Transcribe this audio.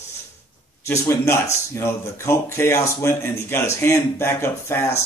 Just went nuts. You know, the chaos went, and he got his hand back up fast.